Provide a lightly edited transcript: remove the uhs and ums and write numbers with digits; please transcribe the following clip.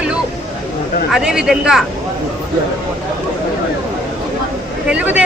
అదేవిధంగా తెలుగుదేశం.